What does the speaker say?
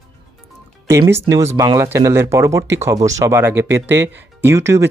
MS news Bangla চ্যানেলের পরবর্তী খবর সবার আগে পেতে ইউটিউবে।